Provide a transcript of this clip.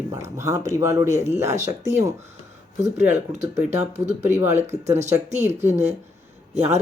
மகாபெரிவாளுடைய எல்லா சக்தியும் புதுப்பிரிவாளுக்கு கொடுத்துட்டு போயிட்டா. புதுப்பிரிவாளுக்கு இத்தனை சக்தி இருக்குன்னு யார்?